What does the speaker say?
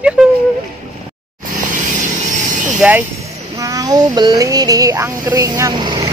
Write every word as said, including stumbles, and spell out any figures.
Yuhu. Guys, mau beli di angkringan.